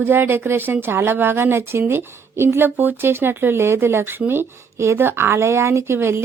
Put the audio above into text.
పూజ decoration చాలా బాగా నచ్చింది. ఇంట్లో పూజ చేసినట్లు లేదు లక్ష్మి, ఏదో ఆలయానికి వెళ్ళి.